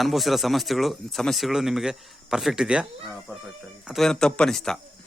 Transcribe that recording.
ಅನುಭವಿಸಿರೋ ಸಮಸ್ಯೆಗಳು ನಿಮಗೆ ಪರ್ಫೆಕ್ಟ್ ಇದೆಯಾ? ಪರ್ಫೆಕ್ಟ್ ಆಗಿ. ಅಥವಾ ಏನೋ ತಪ್ಪು ಅನಿಸ್ತಾ?